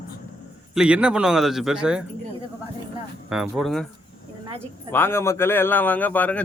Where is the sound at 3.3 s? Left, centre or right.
Centre.